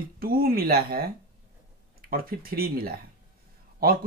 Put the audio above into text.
2 मिला है और फिर 3 मिला है और।